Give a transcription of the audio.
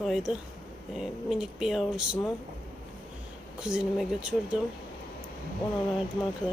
Minik bir yavrusunu kuzenime götürdüm. Ona verdim arkadaşlar.